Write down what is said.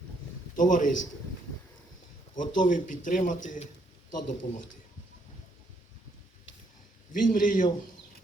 Товариським, готовий підтримати та допомогти. Він мріяв.